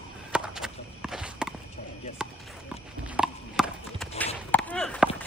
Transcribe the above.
Yes.